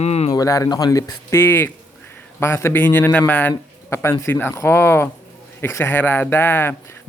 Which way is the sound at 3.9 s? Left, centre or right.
Left.